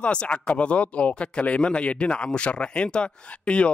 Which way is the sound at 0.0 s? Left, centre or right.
Left.